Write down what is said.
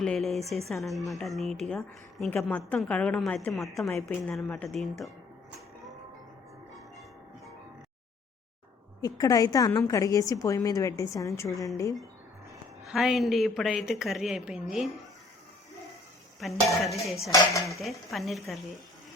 ఇలా వేసేసాను అనమాట నీట్గా. ఇంకా మొత్తం కడగడం అయితే మొత్తం అయిపోయింది అనమాట దీంతో. ఇక్కడైతే అన్నం కడిగేసి పొయ్యి మీద పెట్టేశాను చూడండి. హాయ్ అండి, ఇప్పుడైతే కర్రీ అయిపోయింది. పన్నీర్ కర్రీ చేశాను నేనైతే, పన్నీర్ కర్రీ.